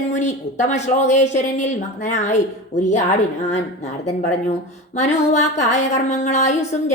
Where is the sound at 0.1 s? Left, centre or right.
Left.